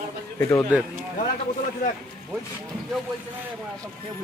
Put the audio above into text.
এটা ওদের।